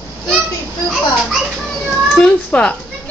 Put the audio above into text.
Poofy poopa. Poofa.